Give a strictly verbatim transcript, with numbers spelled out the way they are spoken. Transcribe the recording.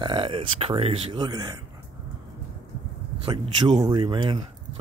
That is crazy. Look at that. It's like jewelry, man.